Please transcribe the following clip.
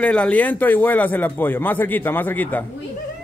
El aliento y huelas el apoyo. Más cerquita, más cerquita.